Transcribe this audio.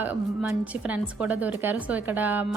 మంచి ఫ్రెండ్స్ కూడా దొరికారు. సో ఇక్కడ.